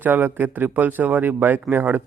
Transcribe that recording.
ચાલકે ત્રિપલ સવારી બાઇકને.